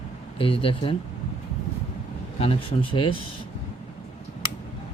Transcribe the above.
এই যে দেখেন, কানেকশন শেষ।